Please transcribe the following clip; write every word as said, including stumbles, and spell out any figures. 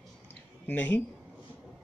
नहीं।